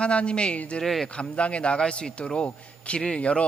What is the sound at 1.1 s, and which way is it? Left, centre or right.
A man's voice, centre.